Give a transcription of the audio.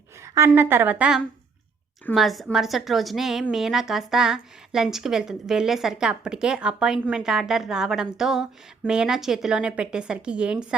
అన్న తర్వాత మరుసటి రోజునే మీనా కాస్త లంచ్కి వెళ్తుంది. వెళ్ళేసరికి అప్పటికే అపాయింట్మెంట్ ఆర్డర్ రావడంతో మీనా చేతిలోనే పెట్టేసరికి ఏంటి సార్?